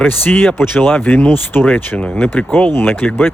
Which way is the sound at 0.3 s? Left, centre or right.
Left.